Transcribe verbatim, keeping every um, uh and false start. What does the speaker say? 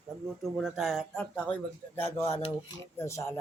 Magluto muna tayo at, at ako'y maggagawa ng, ng salad.